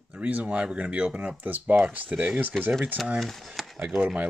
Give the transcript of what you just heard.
The reason why we're going to be opening up this box today is because every time I go to my